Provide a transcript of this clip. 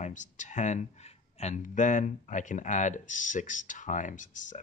Times 10, and then I can add 6 times 7.